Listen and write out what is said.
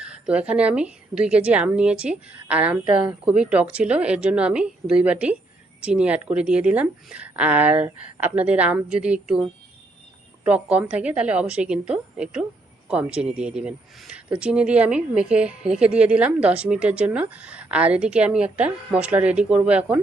তো এখানে আমি 2 কেজি আম নিয়েছি, আর আমটা খুবই টক ছিল, এর জন্য আমি 2 বাটি চিনি অ্যাড করে দিয়ে দিলাম। আর আপনাদের আম যদি একটু টক কম থাকে তাহলে অবশ্যই কিন্তু একটু কম চিনি দিয়ে দিবেন। তো চিনি দিয়ে আমি মেখে রেখে দিয়ে দিলাম 10 মিনিটের জন্য। আর এদিকে আমি একটা মশলা রেডি করব এখন।